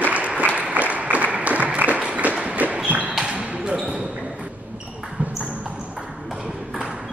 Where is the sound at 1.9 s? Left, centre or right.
Right.